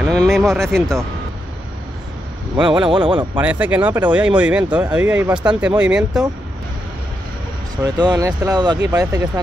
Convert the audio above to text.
En el mismo recinto. Bueno, parece que no, pero hoy hay movimiento, ¿eh? Hoy hay bastante movimiento. Sobre todo en este lado de aquí parece que están